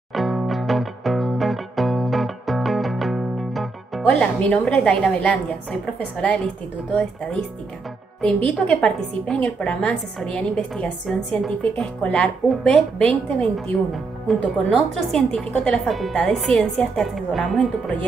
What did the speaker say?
Hola, mi nombre es Daira Velandia, soy profesora del Instituto de Estadística. Te invito a que participes en el programa de Asesoría en Investigación Científica Escolar UB 2021. Junto con otros científicos de la Facultad de Ciencias te asesoramos en tu proyecto.